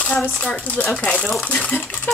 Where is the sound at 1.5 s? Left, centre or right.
Left.